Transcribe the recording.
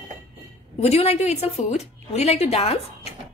Would you like to eat some food? Would you like to dance?